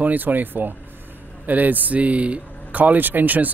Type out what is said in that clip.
2024. It is the college entrance